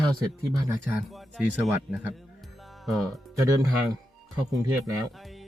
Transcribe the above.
ข้าวเสร็จที่บ้านอาจารย์ศรีสวัสดิ์นะครับ ก็จะเดินทางเข้ากรุงเทพแล้ว